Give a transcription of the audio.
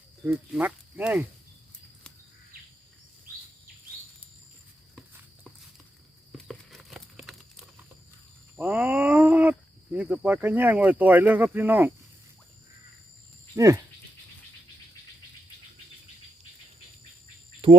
ถืกหนักแฮง ป๊าด มีแต่ปลาขะแยงอ้อยต่อยเลยครับพี่น้อง นี่ ท่